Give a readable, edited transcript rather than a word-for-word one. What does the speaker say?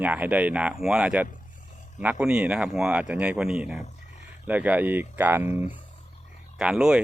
หญ้าให้ได้นะหัวอาจจะ หนักกว่านี้นะครับ หัวอาจจะใหญ่กว่านี้นะครับ แล้วก็อีกการโรย